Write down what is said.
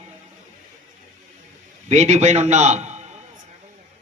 వేదిక పైన ఉన్న.